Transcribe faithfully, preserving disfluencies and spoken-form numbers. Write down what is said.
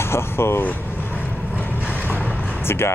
Oh, it's a guy.